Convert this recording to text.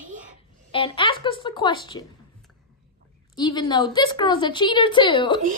And ask us the question. Even though this girl's a cheater too.